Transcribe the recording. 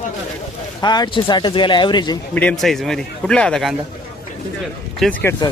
हा 860च गेला ॲव्हरेज आहे मीडियम साईजमध्ये. कुठला आहे आता कांदा? चिंचखेडचा.